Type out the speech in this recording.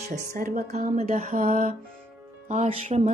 सर्वकामदः। आश्रम।